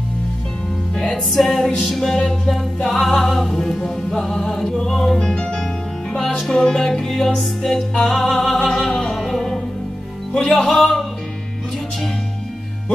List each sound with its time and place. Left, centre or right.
1.3 s music: centre
9.0 s music: centre
10.3 s music: centre